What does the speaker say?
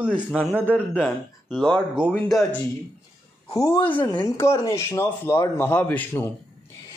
Is none other than Lord Govindaji, who is an incarnation of Lord Mahavishnu.